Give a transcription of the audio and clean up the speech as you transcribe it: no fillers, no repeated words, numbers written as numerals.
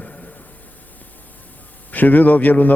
Przybyło wielu.